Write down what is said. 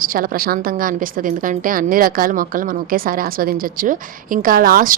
చాలా ప్రశాంతంగా అనిపిస్తుంది, ఎందుకంటే అన్ని రకాల మొక్కలు మనం ఒకేసారి ఆస్వాదించవచ్చు. ఇంకా లాస్ట్.